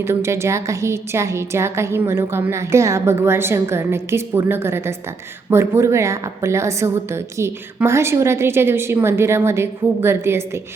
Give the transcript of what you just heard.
तुमच्या ज्या काही इच्छा आहे, ज्या काही मनोकामना आहे, त्या भगवान शंकर नक्कीच पूर्ण करत असतात. भरपूर वेळा आपलं असं होतं की महाशिवरात्रीच्या दिवशी मंदिरामध्ये खूप गर्दी असते.